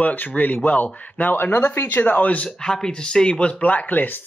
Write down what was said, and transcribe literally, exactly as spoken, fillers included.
Works really well. Now, another feature that I was happy to see was blacklists.